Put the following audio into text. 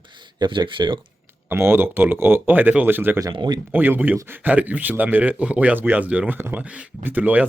Yapacak bir şey yok. Ama o doktorluk, o hedefe ulaşılacak hocam. O yıl bu yıl. Her 3 yıldan beri o yaz bu yaz diyorum ama bir türlü o yaz.